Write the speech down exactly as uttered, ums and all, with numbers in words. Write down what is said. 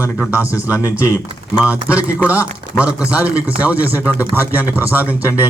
అనేటువంటి ఆశీస్సులు అందించి మా ఇద్దరికి కూడా మరొకసారి మీకు సేవ చేసేటువంటి భాగ్యాన్ని ప్రసాదించండి.